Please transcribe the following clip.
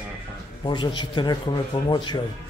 Možda ćete nekome pomoći, ali